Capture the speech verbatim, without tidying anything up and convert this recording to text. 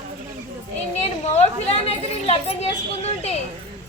నేను మొగ పిల్లని అయితే నేను లగ్గం చేసుకుంటుంటే.